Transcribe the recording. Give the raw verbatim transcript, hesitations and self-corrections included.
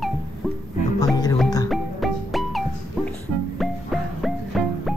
옆방 애기를 운다.